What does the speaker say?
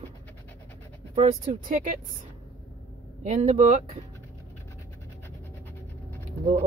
First two tickets in the book. We'll